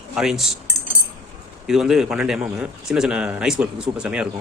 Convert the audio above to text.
அரை இன்ச். இது வந்து 12 mm. சின்ன சின்ன nice work super செமையாக இருக்கும்.